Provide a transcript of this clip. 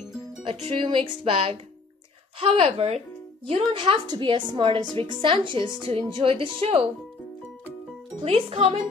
A true mixed bag. However, you don't have to be as smart as Rick Sanchez to enjoy the show. Please comment.